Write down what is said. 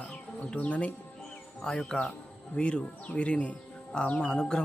ఉంటుందని ఆ యొక్క వీరిని ఆ అమ్మ అనుగ్రహం.